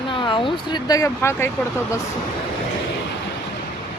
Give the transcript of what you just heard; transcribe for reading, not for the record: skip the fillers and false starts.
ಅವಸರ ಇದ್ದಾಗೆ ಭಾಳ ಕೈ ಕೊಡ್ತಾವೆ ಬಸ್ಸು.